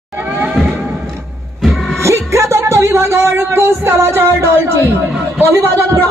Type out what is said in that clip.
শিক্ষাতত্ত্ব বিভাগৰ কুচকাৱাজৰ দলটি অভিবাদন।